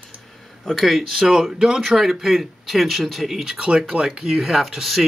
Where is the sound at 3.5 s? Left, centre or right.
Right.